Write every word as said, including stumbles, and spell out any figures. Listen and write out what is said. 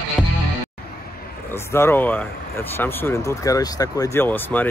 Здорово, это Шамшурин. Тут, короче, такое дело, смотри.